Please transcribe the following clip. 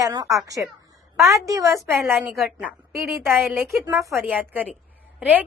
આક્ષેપ. 5 દિવસ પહેલાની ઘટના, પીડિતાએ લેખિતમાં ફરિયાદ કરી. રેક.